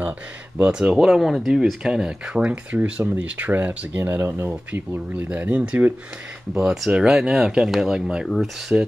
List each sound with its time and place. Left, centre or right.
0.7 s speech: centre; by 4.8 s right
5.4 s speech: right
6.5 s speech: centre